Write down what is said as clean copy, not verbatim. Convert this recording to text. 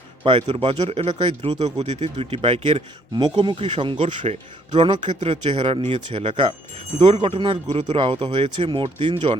পাইতুর বাজার এলাকায় দ্রুত গতিতে দুইটি বাইকের মুখোমুখি সংঘর্ষে রণক্ষেত্রের চেহারা নিয়েছে এলাকা। দুর্ঘটনার গুরুতর আহত হয়েছে মোট তিনজন।